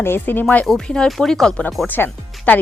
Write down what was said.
সিনেমায় অভিনয়ের পরিকল্পনা করছেন। তার।